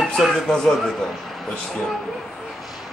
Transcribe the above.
50 лет назад где-то, почти.